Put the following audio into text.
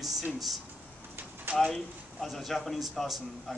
Things. I, as a Japanese person, I